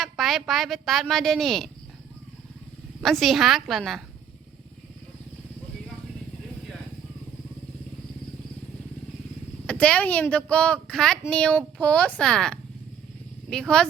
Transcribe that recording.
ไปไปไปตัดมาเดี๋ยวนี้ มันสิหักแล้วนะ Tell him to go cut new post อ่ะ because.